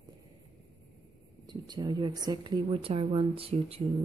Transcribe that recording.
To tell you exactly what I want you to